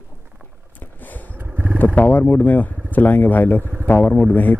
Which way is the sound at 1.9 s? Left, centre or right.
Left.